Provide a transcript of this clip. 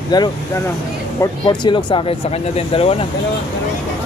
Ano, pork silog sa akin, sa kanya din. Dalawa na. Dalawa.